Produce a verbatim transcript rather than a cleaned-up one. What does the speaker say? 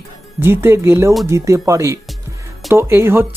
জিতে গেলেও জিতে পারে। তো এই হচ্ছে।